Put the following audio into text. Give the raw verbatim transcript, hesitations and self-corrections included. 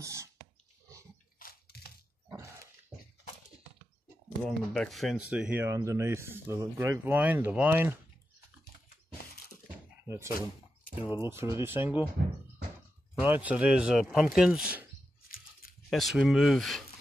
Along the back fence there here underneath the grapevine, the vine. Let's have a bit of a look through this angle. Right, so there's uh, pumpkins. As we move